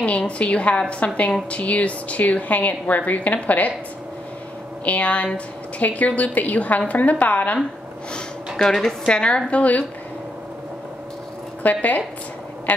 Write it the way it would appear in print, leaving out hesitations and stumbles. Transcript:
Hanging so you have something to use to hang it wherever you're going to put it. And take your loop that you hung from the bottom, go to the center of the loop, clip it, and